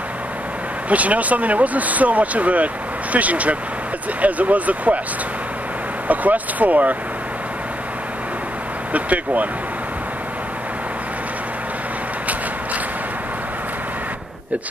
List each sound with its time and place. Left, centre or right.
0.8 s speech: right
6.0 s speech: right
8.9 s speech: right